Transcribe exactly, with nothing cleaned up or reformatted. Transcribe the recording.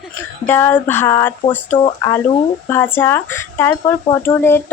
ডাল, ভাত, পোস্ত, আলু ভাজা, তারপর পটলের।